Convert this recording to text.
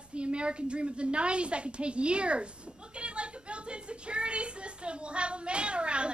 The American dream of the 90s that could take years. Look at it like a built-in security system. We'll have a man around.